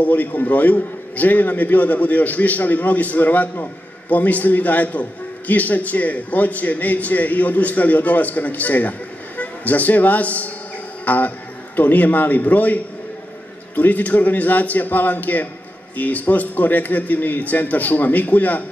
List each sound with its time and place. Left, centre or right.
0.0 s a man's voice: left